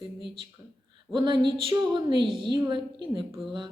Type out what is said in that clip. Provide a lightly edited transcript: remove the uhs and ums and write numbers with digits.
Синичка. Вона нічого не їла і не пила.